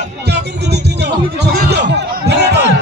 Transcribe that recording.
क्या कर दी।